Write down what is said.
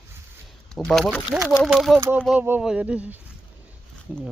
เบาๆ บ่ลูก เบาๆ เบาๆ เบาๆ เบาๆ อย่าดิ